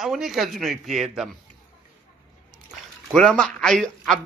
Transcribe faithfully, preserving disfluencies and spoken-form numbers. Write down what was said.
ئەوە نییە کە جنۆی پێدەم. کورەمە.